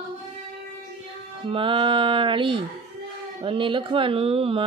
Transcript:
માળી અને લખવાનું.